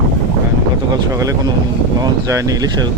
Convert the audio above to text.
কারণ গতকাল সকালে কোনো লঞ্চ যায়নি ইলিশার।